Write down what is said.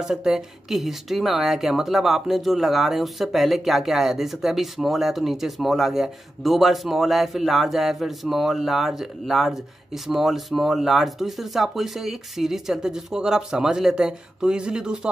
सकते हैं कि हिस्ट्री में आया क्या, मतलब आपने जो लगा रहे हैं उससे पहले क्या क्या आया। देख सकते हैं अभी स्मॉल आया तो नीचे स्मॉल आ गया, दो बार स्मॉल आया, फिर लार्ज आया, फिर small large large small small large। तो इस तरह से आपको इसे एक सीरीज चलते हैं जिसको अगर आप समझ लेते हैं तो ईजिली दोस्तों।